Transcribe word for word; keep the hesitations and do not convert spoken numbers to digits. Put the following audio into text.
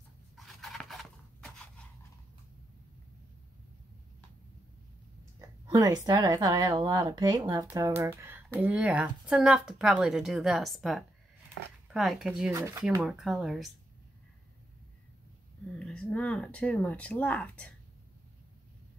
When I started, I thought I had a lot of paint left over. Yeah, it's enough to probably to do this, but probably could use a few more colors. There's not too much left.